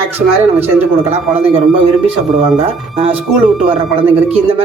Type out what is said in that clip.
Snacks மாதிரி நம்ம செஞ்சு கொடுக்கலாம். குழந்தைங்க ரொம்ப விரும்பி சாப்பிடுவாங்க. ஸ்கூல் விட்டு வர்ற குழந்தைங்களுக்கு இந்த மாதிரி.